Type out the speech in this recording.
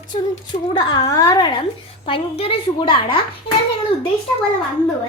കുറച്ചൊന്ന് ചൂടാറണം, ഭയങ്കര ചൂടാണ്. എന്നാലും ഞങ്ങൾ ഉദ്ദേശിച്ച പോലെ വന്നു.